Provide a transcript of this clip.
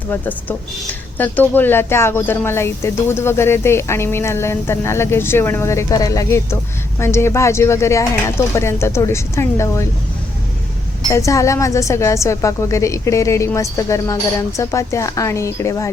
असतो. तर तो बोलला, त्या अगोदर मला इथे दूध वगैरे दे आणि मी नंतर ना लगेच जेवण वगैरे करायला घेतो, म्हणजे हे भाजी वगैरे आहे ना तोपर्यंत थोडीशी थंड होईल. तर झाला माझा सगळा स्वयंपाक वगैरे इकडे रेडी, मस्त गरमागरम चपात्या आणि इकडे भाजी.